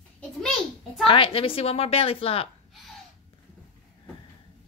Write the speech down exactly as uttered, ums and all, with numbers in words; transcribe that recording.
It's me. It's All right, let me see one more belly flop.